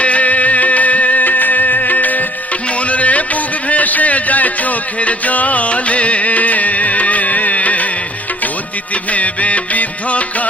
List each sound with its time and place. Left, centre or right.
0.0 s music: left
2.7 s a sound: left
9.0 s music: left